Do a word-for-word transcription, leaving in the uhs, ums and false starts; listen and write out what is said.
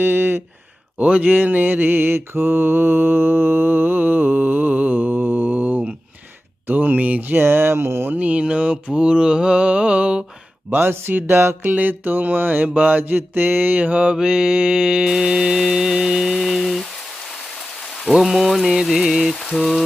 ও জেনে রেখো, তুমি যেমনই নূপুর হও, বাঁশি ডাকলে তোমায় বাজতেই হবে। ও মনে রেখো।